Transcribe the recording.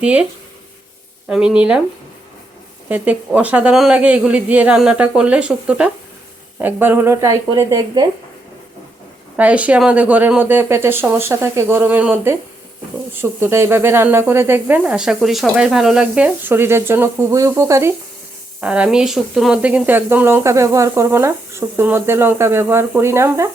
দিয়ে আমি নিলাম। খেতে অসাধারণ লাগে এগুলি দিয়ে রান্নাটা করলে শুক্তোটা। একবার হলো ট্রাই করে দেখবেন। প্রায়শই আমাদের ঘরের মধ্যে পেটের সমস্যা থাকে গরমের মধ্যে, শুক্তোটা এইভাবে রান্না করে দেখবেন, আশা করি সবাই ভালো লাগবে। শরীরের জন্য খুবই উপকারী। আর আমি এই শুক্তোর মধ্যে কিন্তু একদম লঙ্কা ব্যবহার করব না, শুক্তোর মধ্যে লঙ্কা ব্যবহার করি না আমরা।